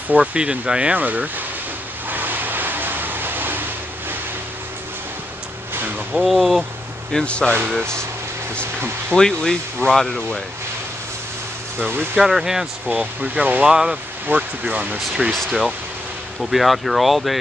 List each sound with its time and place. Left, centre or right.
0.1 s speech: right
0.9 s speech: right
2.0 s vehicle: right
6.1 s speech: centre
7.2 s speech: left
9.1 s speech: centre
12.2 s speech: centre
12.9 s speech: right
13.7 s speech: centre
14.3 s speech: right
15.3 s speech: centre